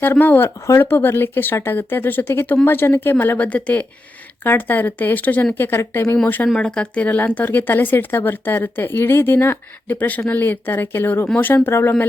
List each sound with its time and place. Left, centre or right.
0.0 s speech: left
5.9 s speech: left
6.2 s speech: left
6.6 s speech: centre; by 12.0 s left